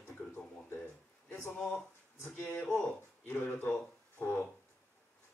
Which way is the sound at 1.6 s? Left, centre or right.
Centre.